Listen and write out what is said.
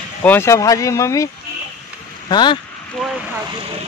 कौन सा भाजी मम्मी? हाँ। कोई भाजी।